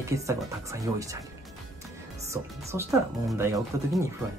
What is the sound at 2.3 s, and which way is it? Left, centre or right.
Speech, centre.